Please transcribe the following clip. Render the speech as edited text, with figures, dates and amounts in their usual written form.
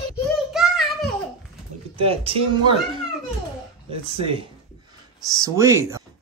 He got it. Look at that teamwork. Let's see. Sweet.